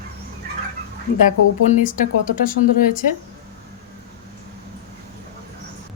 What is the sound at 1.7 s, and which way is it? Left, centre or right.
Speech, left.